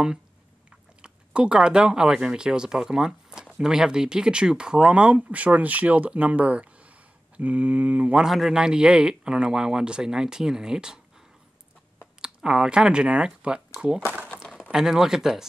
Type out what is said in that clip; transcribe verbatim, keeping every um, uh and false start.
Um, cool card, though. I like Mimikyu as a Pokemon. And then we have the Pikachu promo, Sword and Shield number one hundred ninety-eight. I don't know why I wanted to say nineteen and eight. Uh, kind of generic, but cool. And then look at this.